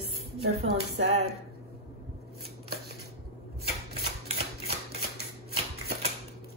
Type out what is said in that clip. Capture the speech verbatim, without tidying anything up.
They're feeling sad.